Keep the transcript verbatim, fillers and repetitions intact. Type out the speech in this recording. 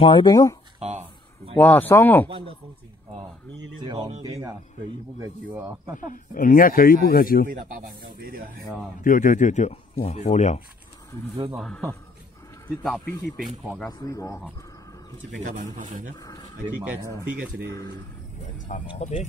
看那边哦。啊。哇，爽哦！哦，这风景啊，可遇不可求啊。应该可遇不可求。啊。对对对对，哇，好了。认真哦，这大比彼边看较水无吼。这边较慢发生啊，去个去个一个。惨哦。